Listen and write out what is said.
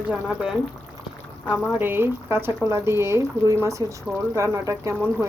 জানাবেন আমার এই কাঁচা কলা দিয়ে রুই মাছের ঝোল রান্নাটা কেমন হয়েছে।